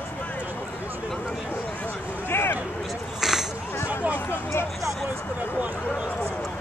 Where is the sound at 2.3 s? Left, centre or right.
Left.